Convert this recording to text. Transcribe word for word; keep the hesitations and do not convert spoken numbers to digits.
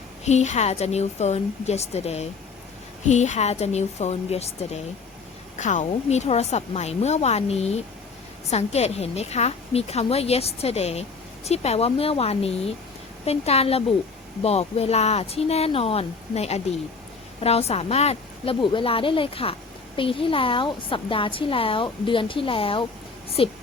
He had a new phone yesterday. He had a new phone yesterday. เขามีโทรศัพท์ใหม่เมื่อวานนี้ สังเกตเห็นไหมคะ มีคำว่า yesterday ที่แปลว่าเมื่อวานนี้ เป็นการระบุบอกเวลาที่แน่นอนในอดีต เราสามารถระบุเวลาได้เลยค่ะ ปีที่แล้ว สัปดาห์ที่แล้ว เดือนที่แล้ว สิบ